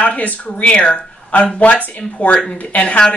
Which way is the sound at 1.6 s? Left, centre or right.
Left.